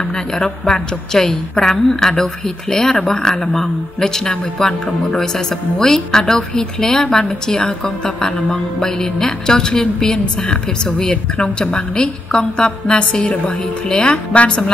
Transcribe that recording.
អំណាចអឺរ៉ុបបានជោគជ័យ។ 5 Adolf Hitler របស់អាល្លឺម៉ង់។ នៅឆ្នាំ1941 Adolf Hitler បានបញ្ជាឲ្យកងទ័ពអាល្លឺម៉ង់3លាននាក់ចូលឈ្លានពានសហភាពសូវៀត។ ក្នុងចម្បាំងនេះ កងទ័ពណាស៊ីរបស់ Hitler បានសម្លាប់